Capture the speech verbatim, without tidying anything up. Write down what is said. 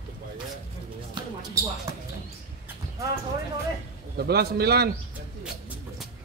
Sebelas sembilan.